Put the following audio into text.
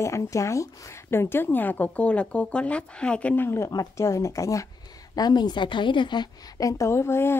Ăn trái. Đường trước nhà của cô là cô có lắp hai cái năng lượng mặt trời này cả nhà. Đó, mình sẽ thấy được ha. Đến tối với.